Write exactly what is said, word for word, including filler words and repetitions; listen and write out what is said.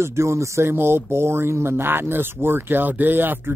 Doing the same old boring, monotonous workout day after